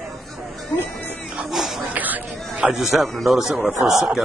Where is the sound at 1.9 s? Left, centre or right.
Right.